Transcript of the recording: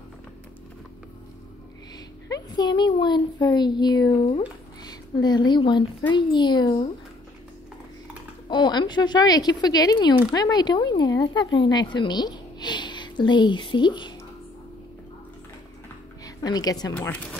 Hi, Sammy, one for you. Lily, one for you. Oh, I'm so sorry. I keep forgetting you. Why am I doing that? That's not very nice of me. Lacey. Let me get some more.